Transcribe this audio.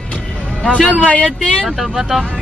Suk ba yatin? Bato, bato.